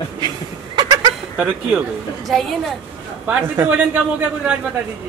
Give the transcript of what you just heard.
तरक्की हो गई। जाइए ना। पार्टी से वजन कम हो गया, कुछ राज बता दीजिए।